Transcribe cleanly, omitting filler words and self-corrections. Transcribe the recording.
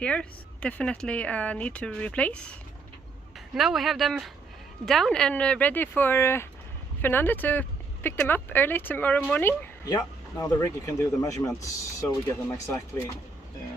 Here, definitely need to replace. Now we have them down and ready for Fernando to pick them up early tomorrow morning. Yeah, now the rigger can do the measurements so we get them exactly.